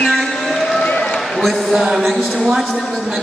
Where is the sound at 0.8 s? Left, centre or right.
Left.